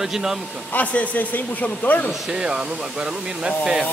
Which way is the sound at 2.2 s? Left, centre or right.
Centre.